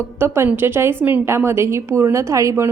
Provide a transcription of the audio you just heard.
फक्त 45 मिनिटांमध्ये ही पूर्ण थाळी बनवून.